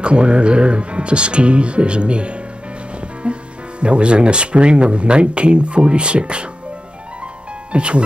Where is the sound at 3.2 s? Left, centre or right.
Right.